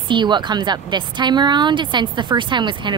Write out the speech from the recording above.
See what comes up this time around, since the first time was kind